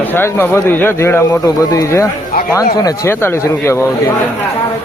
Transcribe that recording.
સાઈઝમાં બધું છે, ઝીણા મોટું બધું છે. 546 રૂપિયા ભાવ થયો છે.